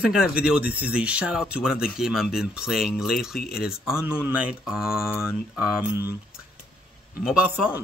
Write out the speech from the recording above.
Different kind of video. This is a shout out to one of the game I've been playing lately. It is Unknown Knight on mobile phone.